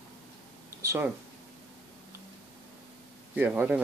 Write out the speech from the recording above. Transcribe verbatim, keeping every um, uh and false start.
So, yeah, I don't